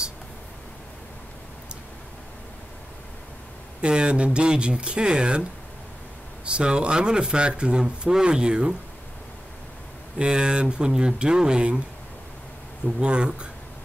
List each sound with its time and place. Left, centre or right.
3.8 s speech: right
6.4 s speech: right
10.1 s speech: centre
12.8 s speech: right